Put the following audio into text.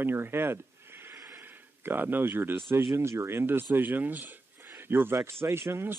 On your head. God knows your decisions, your indecisions, your vexations.